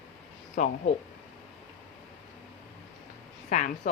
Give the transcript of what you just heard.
26 32